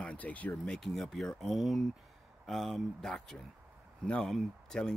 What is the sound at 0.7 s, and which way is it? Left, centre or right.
Speech, centre.